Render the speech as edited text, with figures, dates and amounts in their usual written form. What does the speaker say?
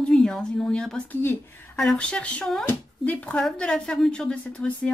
Hein, sinon on n'irait pas skier. Alors cherchons des preuves de la fermeture de cet océan.